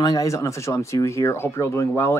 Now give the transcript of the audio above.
On guys, Unofficial MCU here. Hope you're all doing well.